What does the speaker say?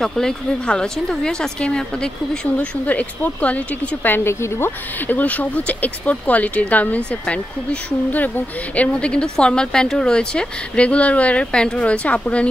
সকলেই খুবই ভালো আছেন। তো ভিউয়ার্স, আজকে আমি আপনাদের খুবই সুন্দর সুন্দর এক্সপোর্ট কোয়ালিটির কিছু প্যান্ট দেখিয়ে দিব। এগুলো সব হচ্ছে এক্সপোর্ট কোয়ালিটির গার্মেন্টসের প্যান্ট, খুবই সুন্দর এবং এর মধ্যে কিন্তু ফর্মাল প্যান্টও রয়েছে, রেগুলার ওয়্যারের প্যান্টও রয়েছে। আপুরা।